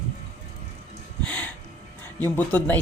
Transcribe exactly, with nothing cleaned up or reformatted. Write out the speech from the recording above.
Yung butod na.